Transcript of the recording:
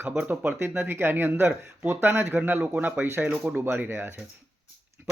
ખબર તો પડતી જ નથી કે આની અંદર પોતાના જ ઘરના લોકોના પૈસા એ લોકો ડૂબાડી રહ્યા છે.